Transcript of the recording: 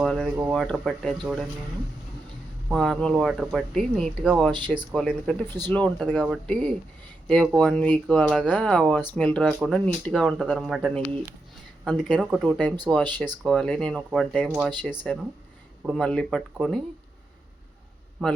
అదిగో వాటర్ పట్టాను చూడండి, నేను నార్మల్ వాటర్ పట్టి నీట్గా వాష్ చేసుకోవాలి. ఎందుకంటే ఫ్రిడ్జ్లో ఉంటుంది కాబట్టి ఏ ఒక 1 వీక్ అలాగా స్మెల్ రాకుండా నీట్గా ఉంటుంది అనమాట నెయ్యి. అందుకని ఒక 2 టైమ్స్ వాష్ చేసుకోవాలి. నేను ఒక 1 టైం వాష్ చేశాను. ఇప్పుడు మళ్ళీ పట్టుకొని మళ్ళీ.